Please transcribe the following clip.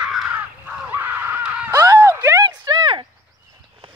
Oh, gangster!